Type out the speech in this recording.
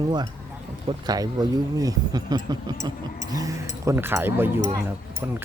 งัว คนขายบ่อยู่มี คนขายบ่อยู่นะครับคน